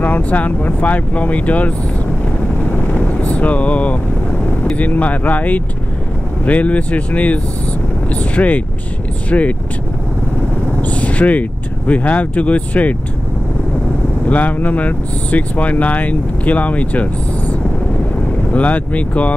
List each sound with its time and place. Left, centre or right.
0.0 s speech: left
2.9 s vehicle: left
4.7 s speech: left
10.8 s vehicle: left
11.9 s speech: left
14.3 s speech: left